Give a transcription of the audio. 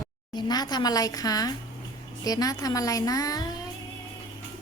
เดียน่าทำอะไรคะ เดียน่าทำอะไรนะ?